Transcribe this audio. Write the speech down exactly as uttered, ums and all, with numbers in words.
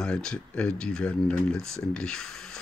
Die werden dann letztendlich